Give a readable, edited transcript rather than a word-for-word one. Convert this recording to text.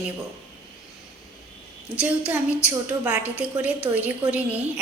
নেব। যেহেতু আমি ছোট বাটিতে করে তৈরি করিনি,